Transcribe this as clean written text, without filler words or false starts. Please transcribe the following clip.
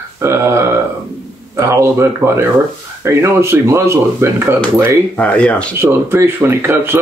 Halibut, whatever. And you notice the muzzle has been cut away. Yes. So the fish, when he cuts